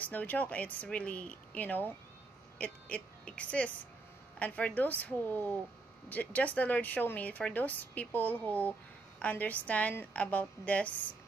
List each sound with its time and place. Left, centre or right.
0.0 s speech: left